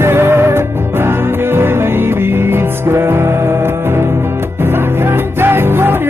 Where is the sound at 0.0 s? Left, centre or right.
Right.